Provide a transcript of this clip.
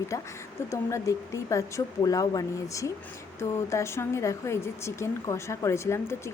তো তোমরা দেখতেই পাচ্ছ পোলাও বানিয়েছি। তো তার সঙ্গে দেখো এই যে চিকেন কষা করেছিলাম। তো।